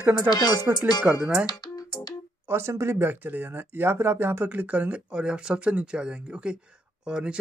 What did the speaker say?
करना चाहते हैं उस पर क्लिक कर देना है और सिंपली बैक चले जाना है, या फिर आप यहाँ पर क्लिक करेंगे और आप सबसे नीचे आ जाएंगे। ओके, और नीचे।